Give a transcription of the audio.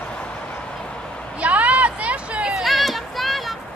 Ja, sehr schön. Slalom, Slalom.